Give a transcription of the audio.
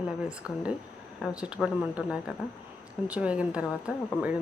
ఇలా వేసుకోండి. అవి చిట్టుపట్టమంటున్నాయి కదా, కొంచెం వేగిన తర్వాత ఒక మీడియం.